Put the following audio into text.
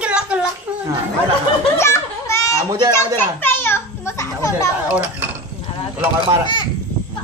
កលុកកលុក ចាប់ មួយទៀតមួយទៀត ពេមកសាក់ មួយទៀតអូនក្លុកឲ្យបាត់។